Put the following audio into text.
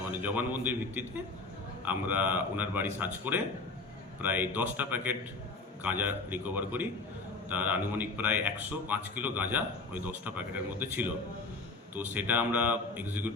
মানে জবানবন্দির ভিত্তিতে আমরা ওনার বাড়ি সার্চ করে প্রায় 10টা প্যাকেট গাঁজা রিকভার করি। তার আনুমানিক প্রায় 105 কিলো গাঁজা ওই 10টা প্যাকেটের মধ্যে ছিল। তো সেটা আমরা এক্সিকিউট।